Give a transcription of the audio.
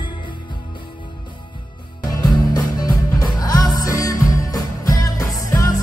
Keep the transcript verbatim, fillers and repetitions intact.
I see.